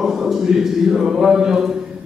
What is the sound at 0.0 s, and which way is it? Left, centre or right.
A man's voice, centre.